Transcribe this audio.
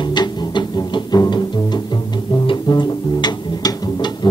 (no speech)